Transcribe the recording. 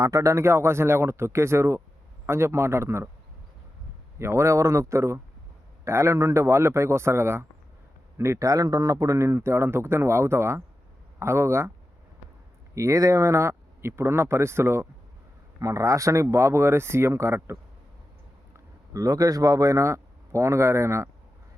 మాట్లాడడానికి అవకాశం లేకుండా తొక్కేశారు అని చెప్పి మాట్లాడుతున్నారు. ఎవరెవరు నొక్కుతారు? టాలెంట్ ఉంటే వాళ్ళే పైకి వస్తారు కదా. నీ టాలెంట్ ఉన్నప్పుడు నిన్ను ఎవడన్నా తొక్కితే నువ్వు ఆగుతావా? ఆగోగా. ఏదేమైనా ఇప్పుడున్న పరిస్థితిలో మన రాష్ట్రానికి బాబు గారే సీఎం కరెక్ట్. లోకేష్ బాబు అయినా పవన్ గారైనా.